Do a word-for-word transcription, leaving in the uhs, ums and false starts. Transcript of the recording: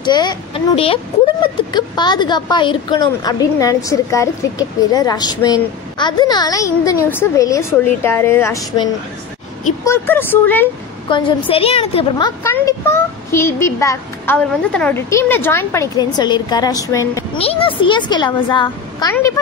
தன்னுடைய குடும்பத்துக்கு பாதுகாப்பா இருக்கணும் அப்படின்னு நினைச்சிருக்காரு கிரிக்கெட் வீரர் அஸ்வின். அதனால இந்த நியூஸை வெளியே சொல்லிட்டாரு அஸ்வின். இப்போ இருக்கிற சூழல் கொஞ்சம் சரியானதுக்கு அப்புறமா கண்டிப்பா he'll be back. அவர் வந்து தன்னோட டீம்ல ஜாயின் பண்ணிக்கிறேன்னு சொல்லியிருக்காரு அஸ்வின். நீங்க சிஎஸ்கே லவர்ஸா? கண்டிப்பா.